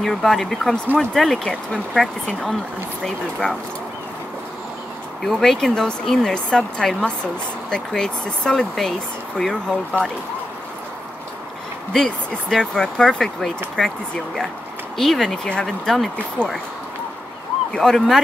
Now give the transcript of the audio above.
Your body becomes more delicate when practicing on unstable ground. You awaken those inner subtile muscles that creates the solid base for your whole body. This is therefore a perfect way to practice yoga, even if you haven't done it before. You automatically